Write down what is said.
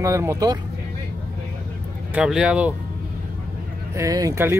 Del motor, cableado en calibre.